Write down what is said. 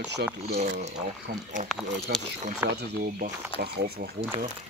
Statt oder auch klassische Konzerte, so Bach rauf, Bach runter.